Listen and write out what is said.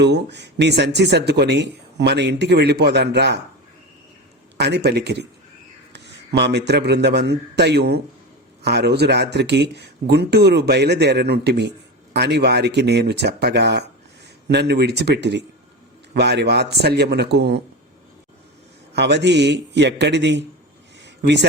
నీ సంచి సర్దుకొని మన ఇంటికి వెళ్ళిపోదాన్రా అని పలికిరి. మా మిత్ర బృందమంతయు ఆ రోజు రాత్రికి గుంటూరు బయలుదేరనుంటిమి అని వారికి నేను చెప్పగా నన్ను విడిచిపెట్టిరి. వారి వాత్సల్యమునకు అవధి ఎక్కడిది?